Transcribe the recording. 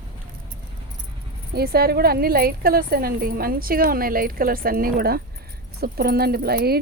ఈసారి కూడా అన్ని లైట్ కలర్సేనండి, మంచిగా ఉన్నాయి లైట్ కలర్స్ అన్నీ కూడా. సూపర్ ఉందండి లైట్.